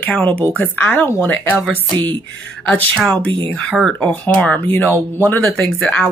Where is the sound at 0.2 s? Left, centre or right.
Left.